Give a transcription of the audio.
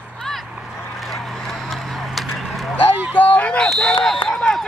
There you go. Time out, time out, time out.